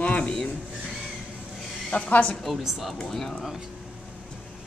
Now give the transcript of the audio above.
Lobby. That's classic Otis leveling. I don't know.